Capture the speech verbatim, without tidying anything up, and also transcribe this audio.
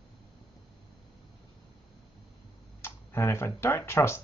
And if I don't trust